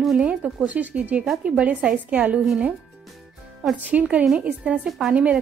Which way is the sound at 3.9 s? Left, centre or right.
Right.